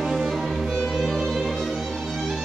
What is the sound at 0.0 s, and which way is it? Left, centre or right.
Music, centre.